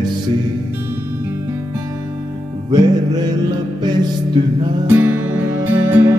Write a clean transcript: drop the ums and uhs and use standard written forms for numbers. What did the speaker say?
Verellä pestynä.